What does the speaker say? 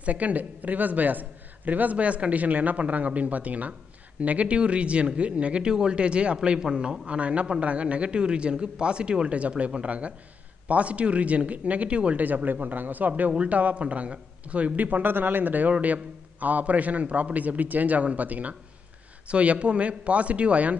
Second, reverse bias. Reverse bias கண்டிஷனில் என்ன பண்ணுறாங்க அப்படின்னு பார்த்தீங்கன்னா, நெகட்டிவ் ரீஜியனுக்கு நெகட்டிவ் வோல்டேஜே அப்ளை பண்ணோம். ஆனால் என்ன பண்ணுறாங்க, நெகட்டிவ் ரீஜனுக்கு positive voltage apply பண்ணுறாங்க, பாசிட்டிவ் ரீஜனுக்கு negative voltage apply பண்ணுறாங்க. ஸோ அப்படியே உல்ட்டாவாக பண்ணுறாங்க. ஸோ இப்படி பண்ணுறதுனால இந்த டயோடுடைய operation and properties எப்படி சேஞ்ச் ஆகும்னு பார்த்தீங்கன்னா, ஸோ எப்போவுமே பாசிட்டிவ் அயான்ஸ்.